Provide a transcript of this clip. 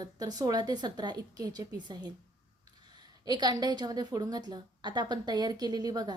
तर 16 ते 17 इतके ह्याचे पीस आहेत. एक अंडा ह्याच्यामध्ये फोडून घातलं. आता आपण तयार केलेली बघा.